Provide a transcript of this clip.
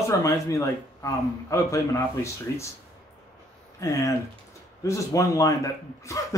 Also reminds me, like, I would play Monopoly Streets, and there's this one line that